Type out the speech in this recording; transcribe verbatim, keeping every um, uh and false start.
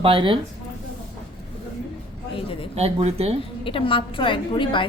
বাইরের। এই যে দেখুন। এক ভরিতে। এটা মাত্র এক ভরি বাইশ।